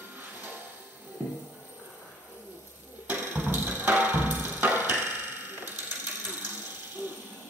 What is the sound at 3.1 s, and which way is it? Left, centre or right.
Music, right.